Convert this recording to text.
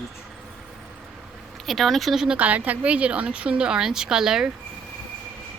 এটা অনেক সুন্দর সুন্দর কালার থাকবে। এই যে অনেক সুন্দর অরেঞ্জ কালার।